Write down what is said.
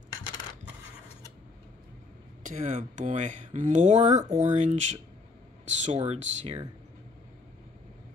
Oh boy. More orange swords here.